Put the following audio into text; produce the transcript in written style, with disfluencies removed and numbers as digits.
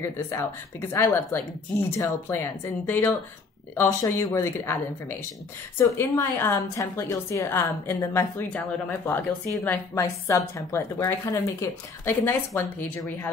This out because I left like detailed plans and they don't, I'll show you where they could add information. So in my template, you'll see in my free download on my blog, you'll see my sub template where I kind of make it like a nice one pager where you have